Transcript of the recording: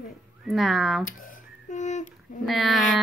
No. Nah.